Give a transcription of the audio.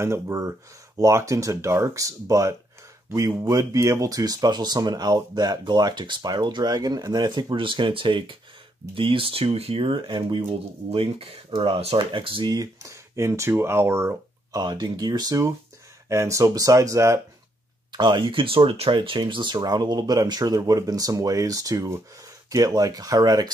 That we're locked into darks, but we would be able to special summon out that Galactic Spiral Dragon, and then I think we're just going to take these two here, and we will link, or sorry, XZ into our Dingirsu. And so besides that, you could sort of try to change this around a little bit. I'm sure there would have been some ways to get like Hieratic.